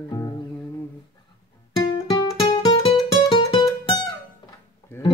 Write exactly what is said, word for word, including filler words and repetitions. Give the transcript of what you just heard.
(no speech)